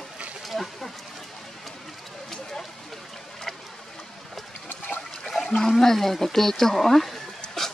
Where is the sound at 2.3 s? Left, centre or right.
Centre.